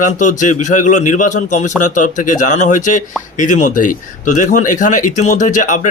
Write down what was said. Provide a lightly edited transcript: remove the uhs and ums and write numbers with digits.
যে বিষয়গুলো নির্বাচন কমিশনের তরফ থেকে জানানো হয়েছে ইতিমধ্যেই। তো দেখুন, এখানে ইতিমধ্যে যে আপডেট।